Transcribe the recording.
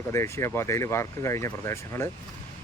ദേശീയപാതയിൽ വർക്ക് കഴിഞ്ഞ പ്രദേശങ്ങൾ.